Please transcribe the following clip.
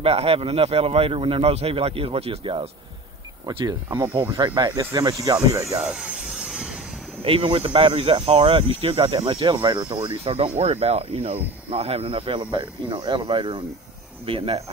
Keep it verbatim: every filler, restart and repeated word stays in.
About having enough elevator when their nose heavy like this. Watch this, guys. Watch this. I'm gonna pull them straight back. This is how much you got. Look at that, guys. Even with the batteries that far up, you still got that much elevator authority. So don't worry about, you know, not having enough elevator, you know, elevator and being that.